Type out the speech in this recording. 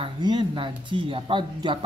Rien à dire, il n'y a pas.